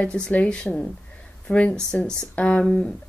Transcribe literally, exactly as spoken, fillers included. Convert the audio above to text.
Legislation. For instance, um,